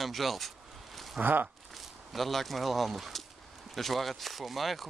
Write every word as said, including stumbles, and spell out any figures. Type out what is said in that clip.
Hemzelf. Aha. Dat lijkt me heel handig. Dus waar het voor mij